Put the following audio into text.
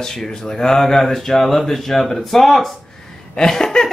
Shooters are like, oh god, this job, I love this job, but it sucks.